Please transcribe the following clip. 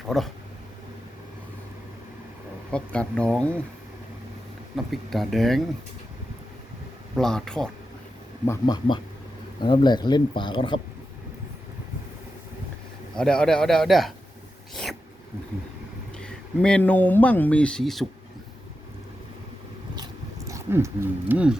เอาดอก ผักกาดดอง น้ำพริกต๋าแดง ปลาทอด มา มา มา อันดับแรกเล่นป๋าก่อนครับ เอาเด้อ เอาเด้อ เอาเด้อ เอาเด้อ เมนูมั่งมีสีสุข อื้อหือ